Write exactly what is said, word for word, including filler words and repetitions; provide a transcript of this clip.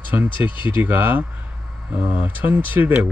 전체 길이가 어, 천칠백오십.